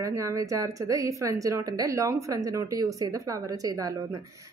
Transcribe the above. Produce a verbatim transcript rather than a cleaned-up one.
ഞാൻ വിചാരിച്ചത് ഈ French നോട്ടിന്റെ long French not use ചെയ്ത് ഫ്ലവർ ചെയ്താലോ എന്ന്.